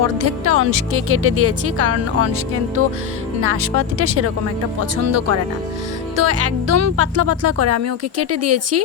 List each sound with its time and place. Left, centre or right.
0.0 s speech: right
3.4 s speech: right